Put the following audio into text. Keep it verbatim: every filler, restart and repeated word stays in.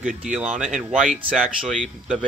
Good deal on it. And white's actually the